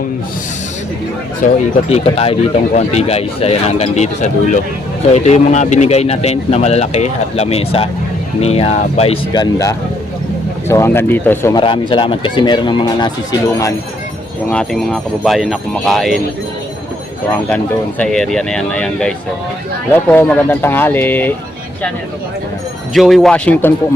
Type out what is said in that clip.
So ikot-ikot tayo dito ng konti, guys. Ayan, hanggang dito sa dulo. So ito yung mga binigay na tent na malalaki at lamesa ni Vice Ganda. So hanggang dito. So maraming salamat kasi meron ng mga nasisilungan yung ating mga kababayan na kumakain. So hanggang doon sa area na yan. Ayan, guys. So, hello po, magandang tanghali. Joey Washington po.